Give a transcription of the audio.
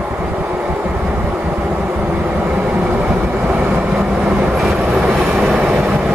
(no speech)